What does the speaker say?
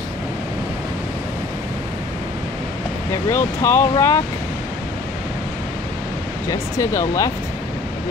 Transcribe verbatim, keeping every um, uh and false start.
That real tall rock just to the left.